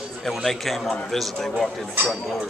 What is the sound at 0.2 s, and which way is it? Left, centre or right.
A man's voice, centre.